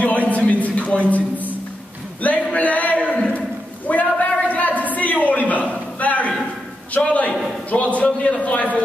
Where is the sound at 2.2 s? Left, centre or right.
Left.